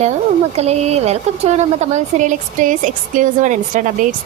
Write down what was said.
Hello மக்களே, welcome to நம்ம Tamil serial express exclusive and instant updates.